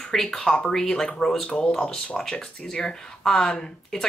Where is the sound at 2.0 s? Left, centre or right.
Centre.